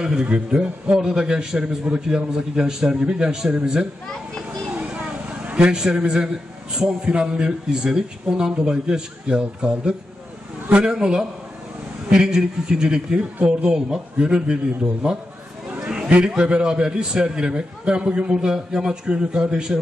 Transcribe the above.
Bir gündü. Orada da gençlerimiz, buradaki yanımızdaki gençler gibi gençlerimizin son finalini izledik. Ondan dolayı geç kaldık. Önemli olan birincilik, ikincilik değil, orada olmak, gönül birliğinde olmak, birlik ve beraberliği sergilemek. Ben bugün burada Yamaçköylü kardeşlerim